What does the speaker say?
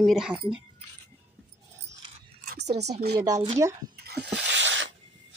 मेरे हाथ में इस तरह से हमने ये डाल दिया।